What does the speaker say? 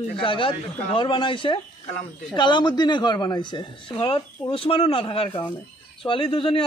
জাগাত ঘৰ বনাইছে, কালামুদ্দিনে ঘৰ বনাইছে। ঘৰত পুৰুষ মানুহ নাথাকাৰ কাৰণে ছোৱালী দুজনী।